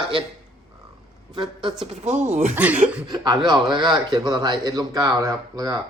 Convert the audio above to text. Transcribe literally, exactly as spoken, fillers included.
S อ่านไม่ออกแล้วก็เขียนภาษาไทย S ร่มเกล้านะครับ แล้วก็